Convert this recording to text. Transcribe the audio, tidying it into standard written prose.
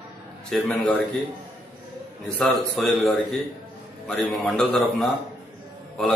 Chairman గారికి, నిసార్ సోయల్ గారికి మరియు మా మండల తరఫున వాళ్ళ.